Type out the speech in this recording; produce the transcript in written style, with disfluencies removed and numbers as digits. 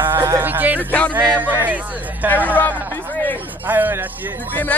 We gave the pizza man for pizza. Hey, we robbing the pizza man. I heard that shit. You feel me?